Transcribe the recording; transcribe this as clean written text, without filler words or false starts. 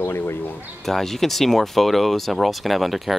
Go anywhere you want. Guys, you can see more photos, and we're also going to have undercarriage.